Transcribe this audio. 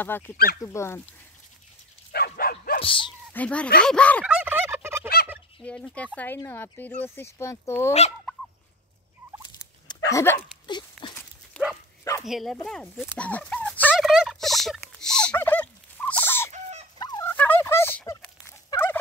Tava aqui perturbando. Vai embora, vai embora! E ele não quer sair não. A perua se espantou. Vai embora. Ele é brabo.